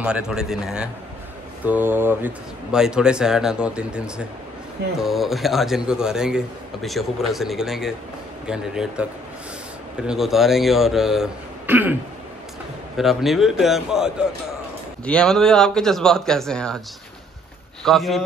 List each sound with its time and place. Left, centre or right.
0.0 s a man's voice: centre
10.0 s a man's voice: centre
12.9 s a man's voice: centre
17.8 s a man's voice: centre